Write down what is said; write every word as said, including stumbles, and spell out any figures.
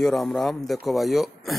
राम राम। देखो भाइयों।